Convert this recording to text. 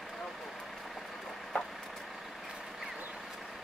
(no speech)